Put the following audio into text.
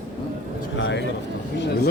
Hi.